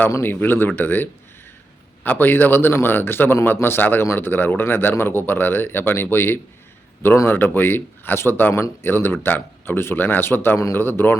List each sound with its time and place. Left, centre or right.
0.2 s a man's voice: left
2.0 s a man's voice: left